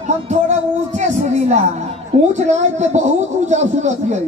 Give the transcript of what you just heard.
हम थोड़ा ऊंचे सुनीला। ऊंच ना ते बहुत ऊंचा सुनत है।